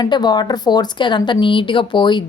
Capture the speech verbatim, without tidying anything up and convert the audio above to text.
అంటే వాటర్ ఫోర్స్కి అదంతా నీట్గా పోయి.